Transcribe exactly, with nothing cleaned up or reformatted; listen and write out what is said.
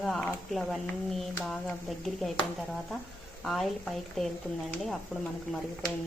ఆకులు అవన్నీ బాగా దగ్గరికి అయిపోయిన తర్వాత ఆయిల్ పైకి తేలుతుందండి. అప్పుడు మనకు మరిగిపోయింది.